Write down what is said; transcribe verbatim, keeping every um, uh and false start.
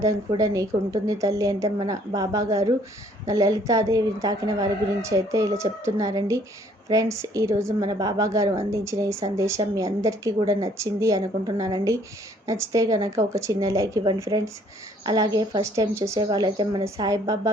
కూడా నీకు ఉంటుంది తల్లి అంటే మన బాబా గారు లలితాదేవిని తాకిన వారి గురించి అయితే ఇలా చెప్తున్నారండి. ఫ్రెండ్స్, ఈరోజు మన బాబా గారు అందించిన ఈ సందేశం మీ అందరికీ కూడా నచ్చింది అనుకుంటున్నానండి. నచ్చితే కనుక ఒక చిన్న లైక్ ఇవ్వండి ఫ్రెండ్స్. అలాగే ఫస్ట్ టైం చూసే వాళ్ళైతే మన సాయిబాబా.